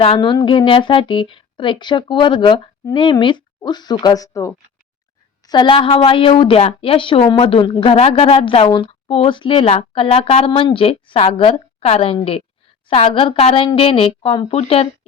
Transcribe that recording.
जाणून घेण्यासाठी प्रेक्षक वर्ग नेहमीच उत्सुक असतो. चला हवा येऊ द्या या शोमधून घराघरात जाऊन पोहोचलेला कलाकार म्हणजे सागर कारंडे. सागर कारंडेने कॉम्प्युटर.